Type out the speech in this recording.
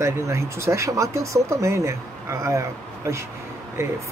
Ali na rede social é chamar atenção também, né?